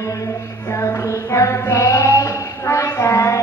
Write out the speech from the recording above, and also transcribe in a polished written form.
So please don't take my